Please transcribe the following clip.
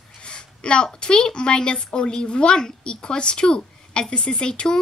Now 3 minus only 1 equals 2, as this is a 2